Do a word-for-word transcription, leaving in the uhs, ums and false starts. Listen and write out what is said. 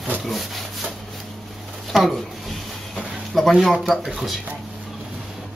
Allora, la pagnotta è così.